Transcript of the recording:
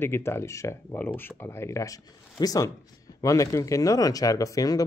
Digitális, se valós aláírás. Viszont van nekünk egy narancsárga.